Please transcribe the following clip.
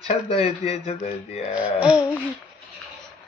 छदाई दिया, छदाई दिया।